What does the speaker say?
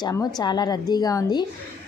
చాలా రద్దీగా ఉంది.